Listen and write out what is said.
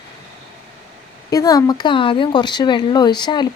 ഇത് നമുക്ക് ആദ്യം കുറച്ച് വെള്ളം ഒഴിച്ച് അതിൽ